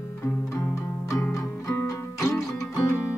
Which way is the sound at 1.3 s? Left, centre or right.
Left.